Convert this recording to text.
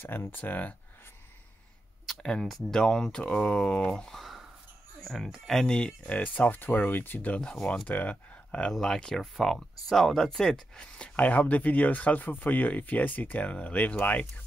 And don't and any software which you don't want to lock your phone. So that's it. I hope the video is helpful for you. If yes, you can leave like.